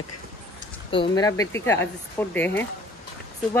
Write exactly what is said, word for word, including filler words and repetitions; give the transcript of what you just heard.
तो मेरा बेटी का आज स्पोर्ट डे है। सुबह।